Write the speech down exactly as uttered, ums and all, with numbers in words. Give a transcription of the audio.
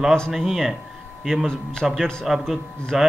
Loss नहीं है, ये सब्जेक्ट्स आपको ज़ाया।